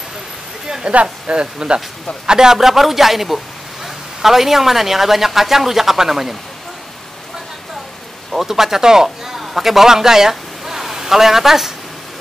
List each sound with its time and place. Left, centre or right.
0.9 s speech: right
2.2 s a man's voice: centre
8.3 s a man's voice: centre